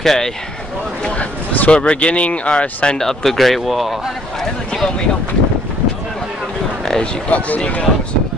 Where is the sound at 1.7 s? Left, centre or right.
Left.